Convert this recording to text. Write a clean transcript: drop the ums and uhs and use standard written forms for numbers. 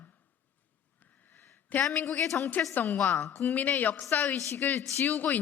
대한민국의 정체성과 국민의 역사의식을 지우고